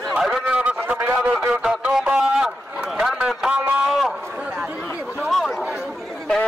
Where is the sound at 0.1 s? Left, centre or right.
Centre.